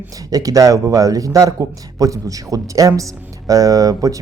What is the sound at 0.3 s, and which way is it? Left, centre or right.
Speech, right.